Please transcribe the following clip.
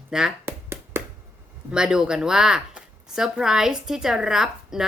นะ มาดูกันว่าเซอร์ไพรส์ที่จะรับนะ